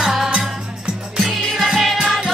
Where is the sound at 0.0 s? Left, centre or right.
Centre.